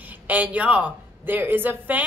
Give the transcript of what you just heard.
And y'all, there is a fan.